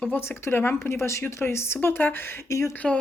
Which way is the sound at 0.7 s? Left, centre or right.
Left.